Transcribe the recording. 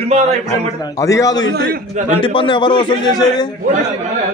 అది కాదు, ఇంటి పన్ను ఎవరు వసూలు చేసేది?